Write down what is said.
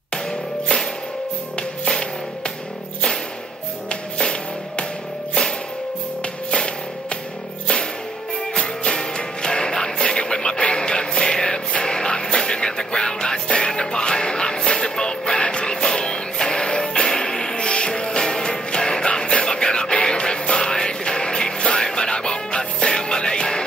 I'm digging with my fingertips. I'm ripping at the ground I stand upon. I'm searching for fragile bones. I'm never gonna be refined. Keep trying, but I won't assimilate.